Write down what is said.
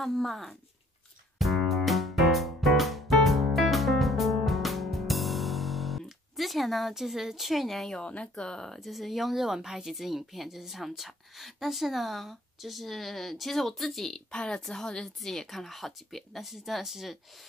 慢。之前呢，其实去年有那个就是用日文拍几支影片，就是上传，但是呢，就是其实我自己拍了之后，就是自己也看了好几遍，但是真的是。